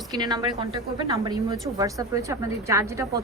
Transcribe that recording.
স্ক্রিনের নাম্বারে কন্ট্যাক্ট করবেন, নাম্বার ইমো রয়েছে, হোয়াটসঅ্যাপ রয়েছে, আপনাদের যার যেটা।